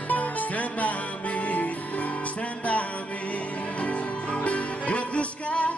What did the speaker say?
Stand by me, stand by me. If the sky.